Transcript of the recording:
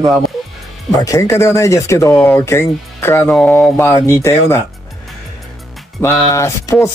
のは、まあ喧嘩ではないですけど、喧嘩の、まあ似たような、まあスポーツ。